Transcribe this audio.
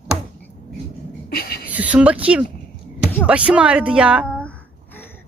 Susun bakayım. Başım ağrıdı ya.